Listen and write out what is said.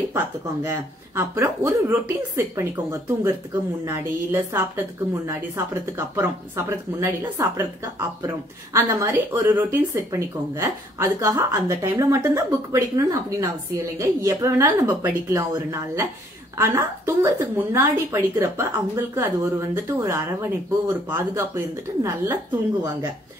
பாத்துக்கோங்க. அப்புறம் ஒரு ரொட்டீன் செட் பண்ணிக்கோங்க. தூங்குறதுக்கு முன்னாடி இல்ல சாப்பிட்டதுக்கு முன்னாடி, சாப்பிடறதுக்கு அப்புறம், சாப்பிடறதுக்கு முன்னாடி இல்ல சாப்பிடறதுக்கு அப்புறம், அந்த மாதிரி ஒரு ரொட்டீன் செட் பண்ணிக்கோங்க. அதுக்காக அந்த டைம்ல மட்டும்தான் புக் படிக்கணும்னு அப்படின்னு அவசியம் இல்லைங்க. எப்ப வேணாலும் நம்ம படிக்கலாம் ஒரு நாள்ல. ஆனா தூங்குறதுக்கு முன்னாடி படிக்கிறப்ப அவங்களுக்கு அது ஒரு வந்துட்டு ஒரு அரவணைப்பு, ஒரு பாதுகாப்பு இருந்துட்டு நல்லா தூங்குவாங்க.